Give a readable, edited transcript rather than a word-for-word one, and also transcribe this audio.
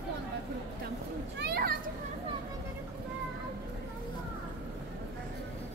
Вокруг там.